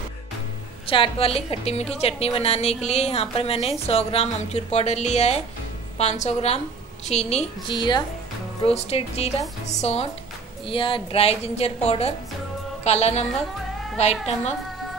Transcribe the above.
चाट वाली खट्टी मीठी चटनी बनाने के लिए यहाँ पर मैंने 100 ग्राम अमचूर पाउडर लिया है, 500 ग्राम चीनी, जीरा, रोस्टेड जीरा, सौंठ या dry ginger powder, काला नमक, वाइट नमक।